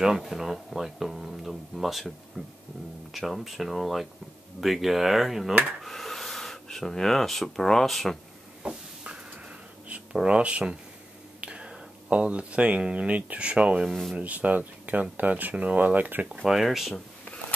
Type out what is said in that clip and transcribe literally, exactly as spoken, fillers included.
Jump, you know, like the, the massive jumps, you know, like big air, you know. So yeah, super awesome. Super awesome. All the thing you need to show him is that he can't touch, you know, electric wires.